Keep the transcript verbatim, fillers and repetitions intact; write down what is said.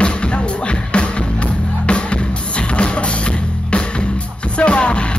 No. So, so uh.